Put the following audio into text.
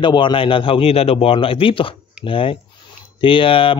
Đầu bò này là hầu như là đầu bò loại VIP rồi. Đấy. Thì.